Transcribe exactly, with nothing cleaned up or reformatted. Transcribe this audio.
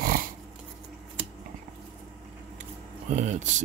Let's see.